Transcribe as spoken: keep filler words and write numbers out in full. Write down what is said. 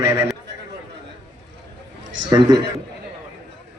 రావాలి. స్ట్రెంత్.